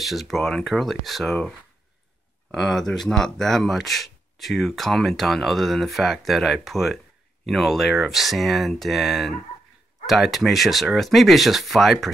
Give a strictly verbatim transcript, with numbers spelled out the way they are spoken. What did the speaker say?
It's just broad and curly. So uh, there's not that much to comment on other than the fact that I put, you know, a layer of sand and diatomaceous earth. Maybe it's just five percent.